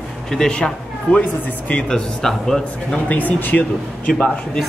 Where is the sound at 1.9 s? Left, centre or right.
Centre.